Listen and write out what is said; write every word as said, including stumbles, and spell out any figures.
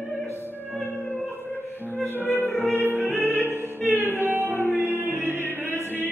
Que j'ai préféré, il n'a rien.